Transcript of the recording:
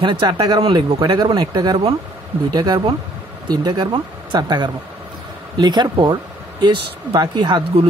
এখানে চারটা কার্বন লিখবো। কয়টা কার্বন? একটা কার্বন, দুইটা কার্বন, তিনটা কার্বন, চারটা কার্বন। লেখার পর এর বাকি হাতগুলো।